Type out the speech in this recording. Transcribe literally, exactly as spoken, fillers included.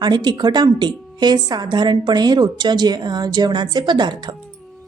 आणि तिखट आमटी हे साधारणपणे रोजच्या जे जेवणाचे पदार्थ.